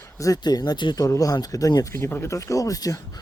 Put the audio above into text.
Зайти на територію Луганської, Донецької, Дніпропетровської області.